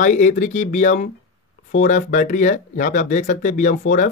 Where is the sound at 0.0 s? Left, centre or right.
Left.